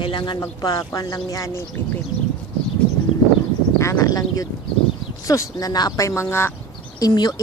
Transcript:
Kailangan magpa kuan lang ni ani pipil. Ana lang yun. Sus, na naapay mga imyo.